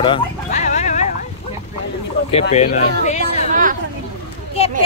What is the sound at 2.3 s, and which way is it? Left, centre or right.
Speech, centre.